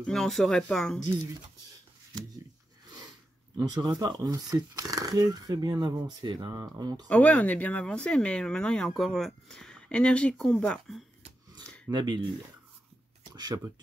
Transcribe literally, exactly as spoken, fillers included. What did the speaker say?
Non, on saurait pas. Hein. dix-huit. dix-huit. On saura pas, on s'est très très bien avancé là. Hein, entre... Ah ouais, on est bien avancé, mais maintenant il y a encore euh, énergie combat. Nabil. Chapeau.